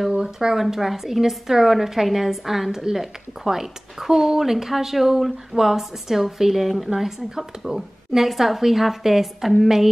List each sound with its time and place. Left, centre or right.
0.1 s a woman's voice: centre